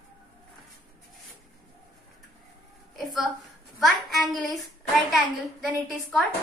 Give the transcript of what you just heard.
If one angle is right angle, then it is called